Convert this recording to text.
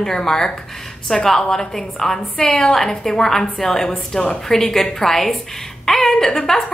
Mark. So I got a lot of things on sale, and if they weren't on sale, it was still a pretty good price. And the best